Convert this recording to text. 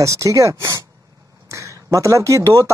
ठीक है, मतलब कि दो।